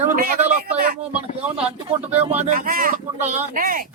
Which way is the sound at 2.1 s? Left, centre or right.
Right.